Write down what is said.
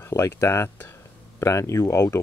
Like that, brand new out of